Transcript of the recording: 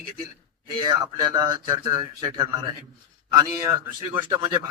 घेतील हे आपल्याला चर्चा विषय ठरणार आहे. आणि दुसरी गोष्ट म्हणजे.